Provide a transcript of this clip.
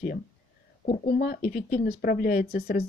Куркума эффективно справляется с